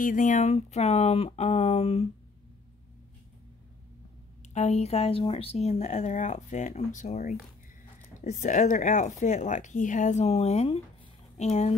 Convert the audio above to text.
Them from, oh, you guys weren't seeing the other outfit. I'm sorry. It's the other outfit like he has on. And